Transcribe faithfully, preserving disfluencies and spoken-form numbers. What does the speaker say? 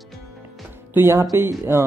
तो यहाँ पे।